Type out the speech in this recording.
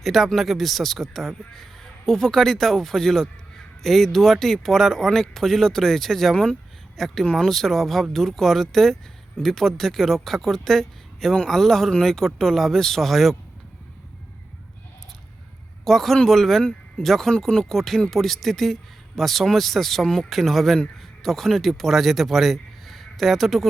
এটা আপনাকে বিশ্বাস করতে হবে। উপকারিতা ও ফজিলত। এই দোয়াটি পড়ার অনেক ফজিলত রয়েছে, যেমন একটি মানুষের অভাব দূর করতে, বিপদ থেকে রক্ষা করতে এবং আল্লাহর নৈকট্য লাভে সহায়ক। কখন বলবেন? যখন কোনো কঠিন পরিস্থিতি বা সমস্যার সম্মুখীন হবেন তখন এটি পড়া যেতে পারে। তো এতটুকু।